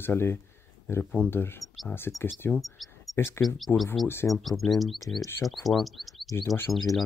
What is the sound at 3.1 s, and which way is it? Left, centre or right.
Speech, left.